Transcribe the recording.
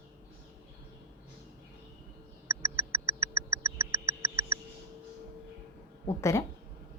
ഉത്തരം.